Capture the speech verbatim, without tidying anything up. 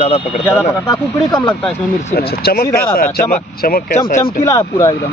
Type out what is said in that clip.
ज्यादा पकड़ता है ना? ज्यादा पकड़ता है, कुकड़ी कम लगता है इसमें मिर्ची में। अच्छा, चमक कैसा है? चमक चमक कैसा चम, चमकीला है पूरा एकदम।